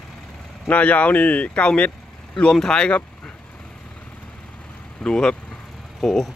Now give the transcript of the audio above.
หน้ายาวนี่ 9 เมตร รวมท้ายครับ ดูครับ โห